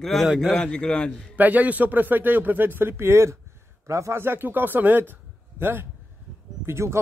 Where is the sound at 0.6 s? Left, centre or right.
Centre.